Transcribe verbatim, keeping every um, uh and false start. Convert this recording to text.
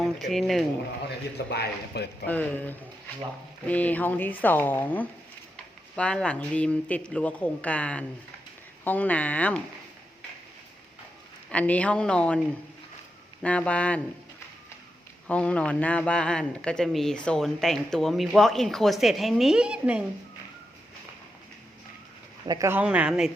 ห้องที่หนึ่ง ห้องนี้เย็นสบายเปิดก่อน เออ รับ นี่ห้องที่สอง บ้านหลังริมติดรั้วโครงการ ห้องน้ำ อันนี้ห้องนอนหน้าบ้าน ห้องนอนหน้าบ้านก็จะมีโซนแต่งตัวมี walk in closet ให้นิดนึง แล้วก็ห้องน้ำใน